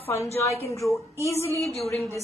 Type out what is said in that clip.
Fungi can grow easily during this.